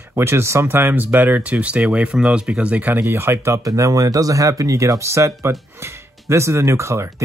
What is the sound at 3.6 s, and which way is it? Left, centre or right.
Speech, right.